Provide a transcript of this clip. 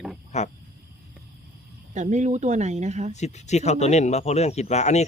ครับ แต่ไม่รู้ตัวไหนนะคะ สิเข้าตัวเน้นมาพอเรื่องคิดว่า อันนี้